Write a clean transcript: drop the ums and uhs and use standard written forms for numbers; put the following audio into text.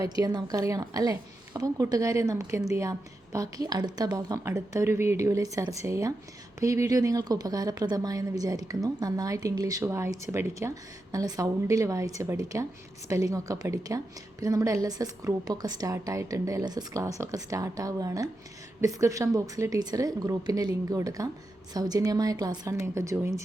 പറ്റിയെന്ന് നമുക്കറിയണം, അല്ലേ? അപ്പം കൂട്ടുകാരെ, നമുക്ക് എന്ത് ചെയ്യാം? ബാക്കി അടുത്ത ഭാഗം അടുത്ത ഒരു വീഡിയോയിൽ ചർച്ച ചെയ്യാം. അപ്പോൾ ഈ വീഡിയോ നിങ്ങൾക്ക് ഉപകാരപ്രദമായെന്ന് വിചാരിക്കുന്നു. നന്നായിട്ട് ഇംഗ്ലീഷ് വായിച്ച് പഠിക്കുക, നല്ല സൗണ്ടിൽ വായിച്ച് പഠിക്കുക, സ്പെല്ലിങ്ങൊക്കെ പഠിക്കുക. പിന്നെ നമ്മുടെ LSS ഗ്രൂപ്പൊക്കെ സ്റ്റാർട്ടായിട്ടുണ്ട്. LSS ക്ലാസ്സൊക്കെ സ്റ്റാർട്ടാവുകയാണ്. ഡിസ്ക്രിപ്ഷൻ ബോക്സിൽ ടീച്ചർ ഗ്രൂപ്പിന്റെ ലിങ്ക് കൊടുക്കാം. സൗജന്യമായ ക്ലാസ്സാണ്, നിങ്ങൾക്ക് ജോയിൻ.